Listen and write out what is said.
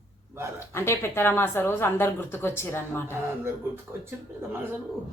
బాధ. అంటే పెత్తరమాస రోజు అందరు గుర్తుకొచ్చిర్రు అనమాట. అందరు గుర్తుకొచ్చారు పెద్ద మనుషులు.